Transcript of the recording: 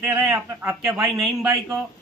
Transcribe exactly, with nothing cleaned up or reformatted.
रहे आप, आपके भाई नईम भाई को।